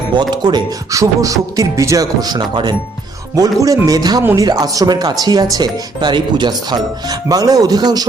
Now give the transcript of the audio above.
বধ করে শুভ শক্তির বিজয় ঘোষণা করেন। বোলপুরে মেধা মুনির আশ্রমের কাছেই আছে তার এই পূজাস্থল। বাংলায় অধিকাংশ